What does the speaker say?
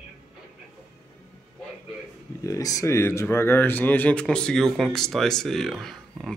E é isso aí, devagarzinho a gente conseguiu conquistar isso aí, ó.